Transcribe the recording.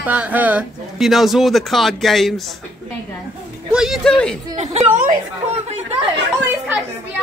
About her. She knows all the card games. What are you doing? You always call me that. Always catches me.